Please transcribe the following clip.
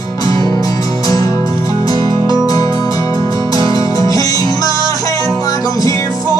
Hang my hat like I'm here for.